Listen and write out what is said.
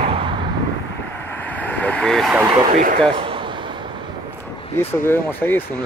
Lo que es autopistas. Y eso que vemos ahí es un